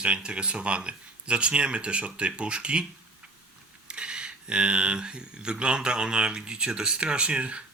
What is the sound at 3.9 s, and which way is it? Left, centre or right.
Speech, centre.